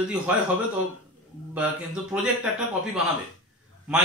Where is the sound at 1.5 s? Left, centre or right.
Centre.